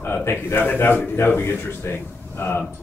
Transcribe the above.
Thank you. That would be interesting.